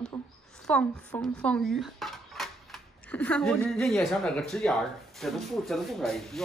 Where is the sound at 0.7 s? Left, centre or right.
Centre.